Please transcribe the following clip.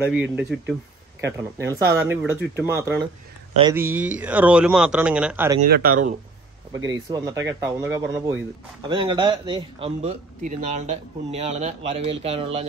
വീടിന്റെ ചുറ്റും കെട്ടണം. ഞങ്ങൾ സാധാരണ ഇവിടെ ചുറ്റും മാത്രമാണ്, അതായത് ഈ റോല് മാത്രമാണ് ഇങ്ങനെ അരങ്ങ് കെട്ടാറുള്ളൂ. അപ്പൊ ഗ്രേസ് വന്നിട്ടേ കെട്ടാവൂന്നൊക്കെ പറഞ്ഞ് പോയത്. അപ്പൊ ഞങ്ങളുടെ അമ്പ് തിരുനാളിന്റെ പുണ്യാളനെ വരവേൽക്കാനുള്ള.